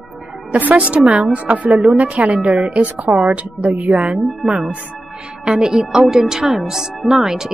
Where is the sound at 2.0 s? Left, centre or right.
Right.